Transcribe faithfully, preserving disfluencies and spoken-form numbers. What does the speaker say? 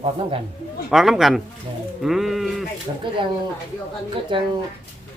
ออกน้ำกัน ออกน้ำกัน แม่น อืม มันก็ยังก็ยัง